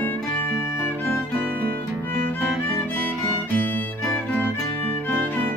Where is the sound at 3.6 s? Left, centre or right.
Left.